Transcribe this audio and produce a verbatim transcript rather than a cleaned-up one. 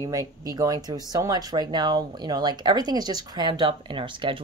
You might be going through so much right now, you know, like everything is just crammed up in our schedule.